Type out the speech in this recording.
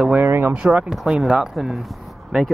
Wearing. I'm sure I can clean it up and make it.